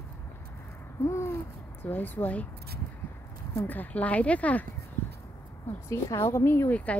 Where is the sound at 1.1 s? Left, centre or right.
Left.